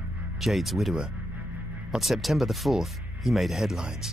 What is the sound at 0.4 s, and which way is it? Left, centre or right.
Speech, centre.